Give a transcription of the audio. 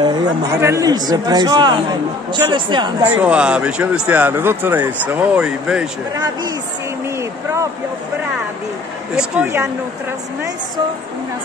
Bellissimo, soave, celestiale. Soave, celestiale, dottoressa, voi invece? Bravissimi, proprio bravi. E poi hanno trasmesso una